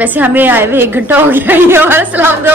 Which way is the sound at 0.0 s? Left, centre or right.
Centre.